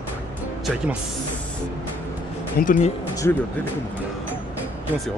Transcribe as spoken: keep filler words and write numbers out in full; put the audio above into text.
じゃあ行きます。本当にじゅうびょうで出てくるのかな。いきますよ。